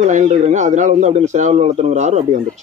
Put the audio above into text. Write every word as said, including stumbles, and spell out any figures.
லைனில் இருக்கிறேங்க. அதனால வந்து அப்படியே இந்த சேவல் வளர்த்தணுங்கிற ஆர்வம் அப்படியே வந்துருச்சு.